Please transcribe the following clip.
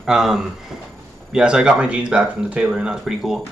Yeah, so I got my jeans back from the tailor, and that was pretty cool.